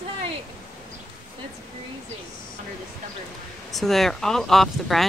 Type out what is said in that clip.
That's crazy. Under the stubborn one. So they're all off the branch.